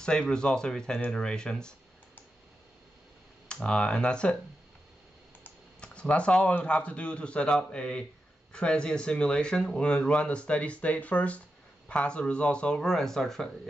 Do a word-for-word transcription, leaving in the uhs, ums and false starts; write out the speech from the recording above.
Save results every ten iterations. Uh, and that's it. So that's all I would have to do to set up a transient simulation. We're gonna run the steady state first, pass the results over, and start